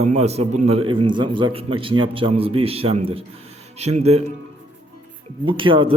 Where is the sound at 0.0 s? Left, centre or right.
Right.